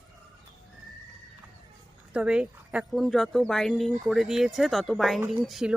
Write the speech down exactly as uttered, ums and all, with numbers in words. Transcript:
তবে এখন যত বাইন্ডিং করে দিয়েছে তত বাইন্ডিং ছিল।